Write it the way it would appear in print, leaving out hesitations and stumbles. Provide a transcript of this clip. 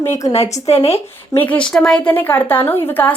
మీకు నచ్చితేనే, మీకు ఇష్టమైతేనే కడతాను. ఇవి కాస్త.